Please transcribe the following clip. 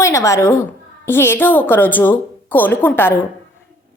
వారు ఏదో ఒకరోజు కోలుకుంటారు.